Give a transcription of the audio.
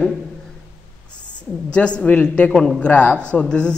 Just we'll take on graph. So this is